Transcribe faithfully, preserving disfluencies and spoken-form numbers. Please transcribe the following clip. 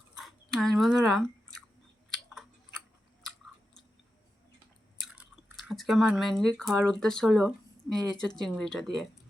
আর বন্ধুরা, আজকে আমার মেনলি খাওয়ার উদ্দেশ্য হলো এই এঁচোড় চিংড়িটা দিয়ে।